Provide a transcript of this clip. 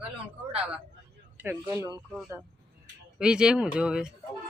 ગલું ખવડાવવા. ગલું ખવડાવ. વિજય હું જોવે?